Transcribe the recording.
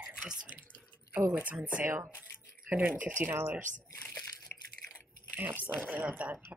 This one. Oh, it's on sale. $150. I absolutely love that.